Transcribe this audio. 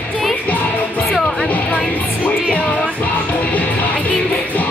Day. So I'm going to do, I think,